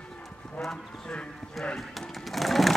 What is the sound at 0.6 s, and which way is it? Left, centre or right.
Speech, centre.